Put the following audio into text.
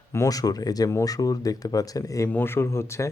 মসুর, এই যে মসুর দেখতে পাচ্ছেন, এই মসুর হচ্ছে।